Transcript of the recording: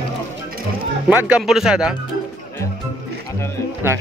Mad kam pulusada?